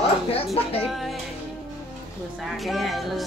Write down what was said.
Bơsa ke ai lơ.